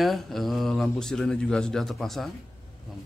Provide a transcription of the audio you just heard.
Lampu sirene juga sudah terpasang.